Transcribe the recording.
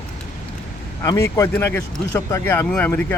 আমি কয়েকদিন আগে, 2 সপ্তাহ আগে আমিও আমেরিকা।